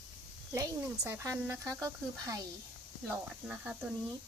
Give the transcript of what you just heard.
และอีกหนึ่งสายพันธุ์นะคะก็คือไผ่หลอดนะคะ ตัวนี้